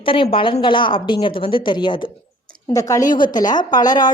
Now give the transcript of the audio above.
இத்தனை பலன்களா அப்படிங்கிறது வந்து தெரியாது. இந்த கலியுகத்தில் பலராலும்.